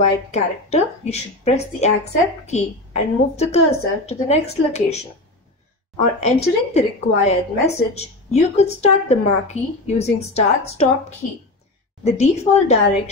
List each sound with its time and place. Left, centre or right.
0.0 s a woman's voice: left
12.0 s a woman's voice: left